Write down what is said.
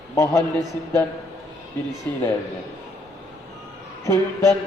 Mahallesinden birisiyle evlenir. Köyünden.